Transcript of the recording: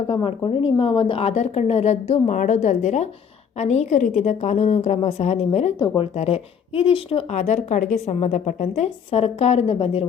ಮಾಡಿಕೊಂಡ್ರೆ ನಿಮ್ಮ ಒಂದು ಆಧಾರ್ ಕಾರ್ಡ್ನ ರದ್ದು ಮಾಡೋದಲ್ದಿರ ಅನೇಕ ರೀತಿಯ ಕಾನೂನು ಕ್ರಮ ಸಹ ನಿಮ್ಮ ಮೇಲೆ ತಗೊಳ್ತಾರೆ. ಇದಿಷ್ಟು ಆಧಾರ್ ಕಾರ್ಡ್ಗೆ ಸಂಬಂಧಪಟ್ಟಂತೆ ಸರ್ಕಾರದಿಂದ ಬಂದಿರುವ.